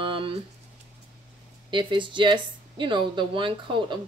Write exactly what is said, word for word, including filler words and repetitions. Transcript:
Um, if it's just, you know, the one coat of